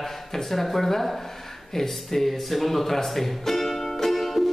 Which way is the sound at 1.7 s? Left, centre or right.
Centre.